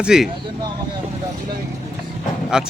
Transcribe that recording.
এই জন্য আমাকে এখন এটা 2 লাখে কিনতে হচ্ছে। আচ্ছা।